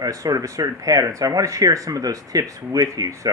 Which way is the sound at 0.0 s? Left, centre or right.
Right.